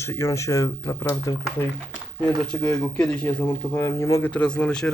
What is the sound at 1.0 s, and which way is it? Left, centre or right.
Speech, left.